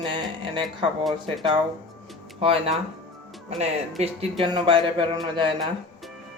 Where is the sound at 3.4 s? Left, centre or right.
Right.